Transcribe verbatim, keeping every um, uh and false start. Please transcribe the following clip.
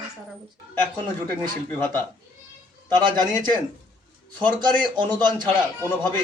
সারা বছর। এখনও জোটেনি শিল্পী ভাতা। তারা জানিয়েছেন, সরকারি অনুদান ছাড়া কোনোভাবে।